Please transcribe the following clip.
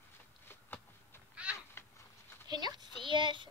Can you see us?